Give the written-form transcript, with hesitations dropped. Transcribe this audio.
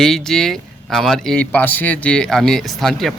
এই যে আমার এই পাশে যে আমি স্থানটি।